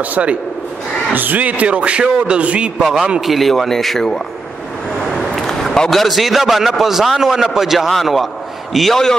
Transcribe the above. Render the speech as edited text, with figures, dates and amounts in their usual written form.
سره زوی ته رخ شو، د زوی په غم کې لیونی شو او ګرځیده به نه په ځان و نه په جهان و. یو یو.